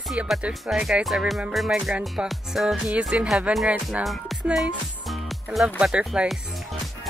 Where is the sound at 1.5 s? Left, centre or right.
Centre.